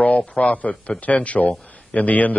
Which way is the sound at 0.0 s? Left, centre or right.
Left.